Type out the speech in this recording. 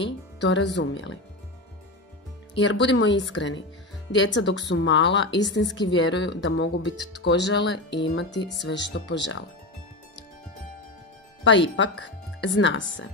To razumjeli. Jer budimo iskreni, djeca dok su mala istinski vjeruju da mogu biti tko žele i imati sve što požele. Pa ipak, zna se.